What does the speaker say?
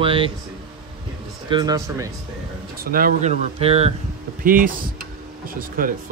Way, good enough for me. So now we're gonna repair the piece. Let's just cut it.